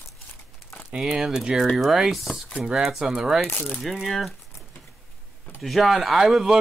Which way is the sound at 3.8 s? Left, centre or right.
Centre.